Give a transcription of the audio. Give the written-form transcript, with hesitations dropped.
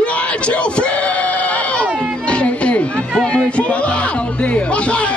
Ei, ei, boa noite, Batalha da Aldeia.